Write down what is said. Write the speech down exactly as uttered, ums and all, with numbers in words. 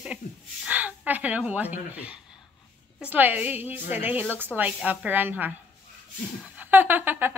I don't know why. Piranha fish. It's like he said that he looks like a piranha.